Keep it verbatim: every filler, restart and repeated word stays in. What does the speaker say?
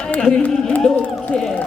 I really don't care.